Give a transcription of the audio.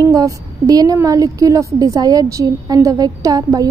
Of DNA molecule of desired gene and the vector by